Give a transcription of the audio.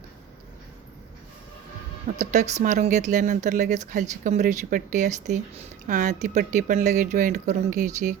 आता टक्स मारून घेतल्यानंतर लगेच खालची कमरेची पट्टी असते, ती पट्टी पण लगेच जॉईंट करून घ्यायची.